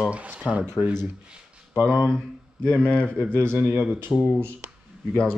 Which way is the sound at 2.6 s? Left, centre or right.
Left.